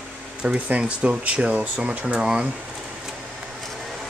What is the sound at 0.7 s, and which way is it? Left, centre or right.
Speech, right.